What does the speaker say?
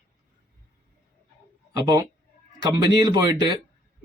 അപ്പോൾ കമ്പനിയിൽ പോയിട്ട്